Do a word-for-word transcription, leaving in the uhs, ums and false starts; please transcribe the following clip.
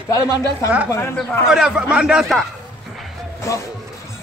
Charlie Mandesta. Oh, Mandesta.